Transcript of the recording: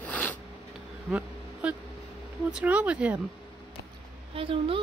What's wrong with him? I don't know.